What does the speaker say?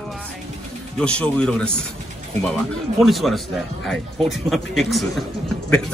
吉尾 Vlog です。こんばんは。本日はですね、はい、41PX。